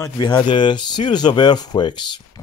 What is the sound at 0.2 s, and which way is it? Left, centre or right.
Speech, left.